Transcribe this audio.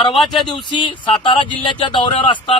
परवाच्या दिवशी सातारा जिल्ह्याच्या दौऱ्यावर असताना.